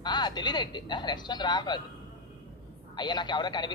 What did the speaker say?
తెలీదండి. రెస్టారెంట్ రాకాదు అయ్యా, నాకు ఎవరో కనిపి.